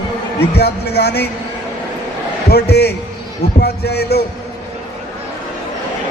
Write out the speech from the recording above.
విద్యార్థులు కానీ, తోటి ఉపాధ్యాయులు.